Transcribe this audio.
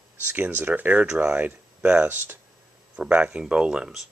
Skins that are air dried best for backing bow limbs.